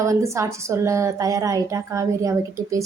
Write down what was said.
வந்து சாட்சி சொல்ல தயாராகிட்டா. காவேரி அவகிட்ட பேசி.